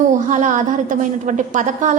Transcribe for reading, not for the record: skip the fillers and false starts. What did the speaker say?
ఊహల ఆధారితమైనటువంటి పథకాల.